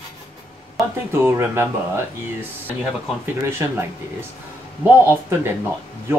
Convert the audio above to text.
One thing to remember is when you have a configuration like this, more often than not,